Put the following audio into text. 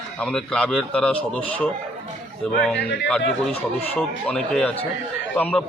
আমাদের ক্লাবের তারা সদস্য এবং কার্যকরী সদস্য অনেকেই আছে। তো আমরা।